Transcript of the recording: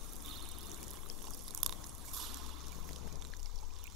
(no speech)